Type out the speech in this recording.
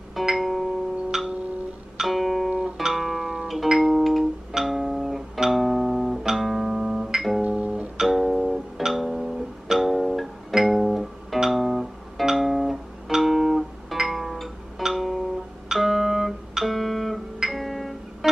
(no speech)